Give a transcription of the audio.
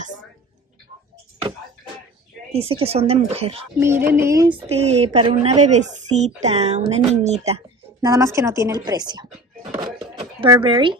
Dice que son de mujer. Miren este, para una bebecita, una niñita. Nada más que no tiene el precio. Burberry.